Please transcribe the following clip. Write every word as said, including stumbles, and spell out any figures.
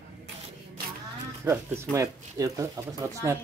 seratus meter, ya apa seratus meter.